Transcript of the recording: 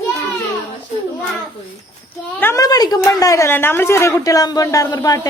നമ്മൾ പഠിക്കുമ്പോ ഉണ്ടായിരുന്നല്ലേ, നമ്മൾ ചെറിയ കുട്ടികളാകുമ്പോ ഉണ്ടായിരുന്നൊരു പാട്ട്.